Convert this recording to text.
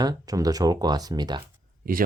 좀 더 좋을 것 같습니다. 이제.